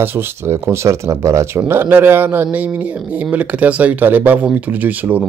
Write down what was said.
23 ኮንሰርት ነበራቸው እና እነ ሪያና እነ ኤሚኒየም ይህ ምልክት ያሳዩታል የባፎሚቱ ልጆች ስለሆኑ።